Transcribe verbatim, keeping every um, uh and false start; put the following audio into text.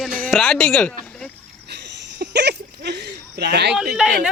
Practical.